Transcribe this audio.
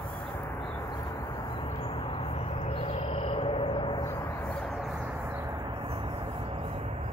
(no speech)